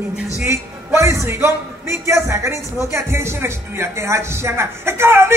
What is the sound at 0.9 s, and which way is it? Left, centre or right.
Speech, right.